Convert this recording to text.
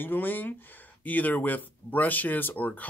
Either with brushes or